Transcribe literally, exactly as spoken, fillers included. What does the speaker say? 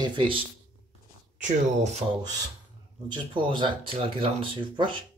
If it's true or false. I'll just pause that till I get on the toothbrush.